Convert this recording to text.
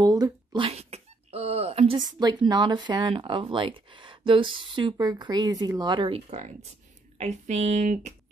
Like, I'm just like not a fan of like those super crazy lottery cards. I think